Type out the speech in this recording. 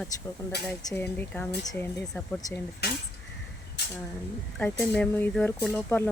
మర్చిపోకుండా లైక్ చేయండి, కామెంట్ చేయండి, సపోర్ట్ చేయండి ఫ్రెండ్స్. అయితే మేము ఇదివరకు లోపల.